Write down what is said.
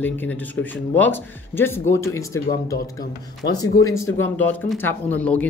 Link in the description box. Just go to instagram.com. Once you go to instagram.com, tap on the login